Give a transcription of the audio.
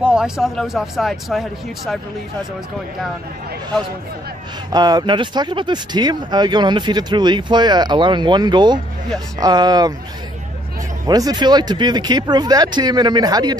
Ball, I saw that I was offside, so I had a huge sigh of relief as I was going down, and that was wonderful. Now, just talking about this team, going undefeated through league play, allowing one goal. Yes. What does it feel like to be the keeper of that team? And I mean, how do you